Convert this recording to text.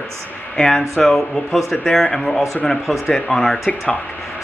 And so we'll post it there, and we're also gonna post it on our TikTok.